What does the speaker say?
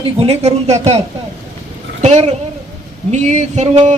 गुन्हे करून जातात. तर मी सर्व.